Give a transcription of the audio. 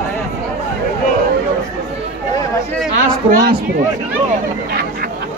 Άσπρο, άσπρο.